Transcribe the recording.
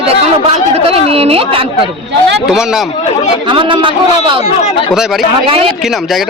কোনো বালতিতে করে নিয়ে নিয়ে চান করবে। তোমার নাম? আমার নাম মাগুরা বাউল। কোথায় বাড়ি? কি নাম জায়গাটা?